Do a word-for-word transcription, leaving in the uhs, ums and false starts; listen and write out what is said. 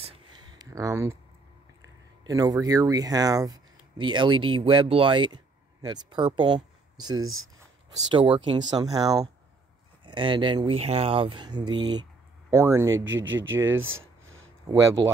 Um, then over here we have the L E D web light that's purple. This is still working somehow. And then we have the oranges web light.